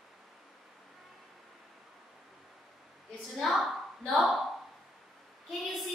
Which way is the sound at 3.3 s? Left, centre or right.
Centre.